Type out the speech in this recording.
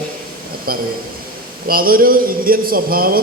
പറയുക. അപ്പോൾ അതൊരു ഇന്ത്യൻ സ്വഭാവം.